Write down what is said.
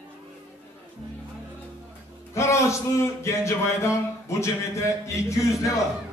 Karaağaçlı Gencebay'dan bu cemiyete 200 lira.